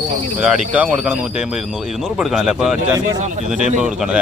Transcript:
ഒരു അടിക്കാൻ കൊടുക്കണം 150, 200 രൂപ എടുക്കണല്ലേ? അപ്പോൾ അടിച്ചാൽ 250 കൊടുക്കണം അല്ലേ?